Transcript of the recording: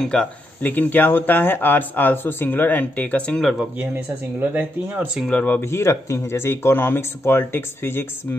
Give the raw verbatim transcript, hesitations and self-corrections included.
का। लेकिन क्या होता है, are also singular and take a singular verb. ये हमेशा सिंगुलर रहती हैं और सिंगुलर वर्ब ही रखती हैं, जैसे economics, politics, physics.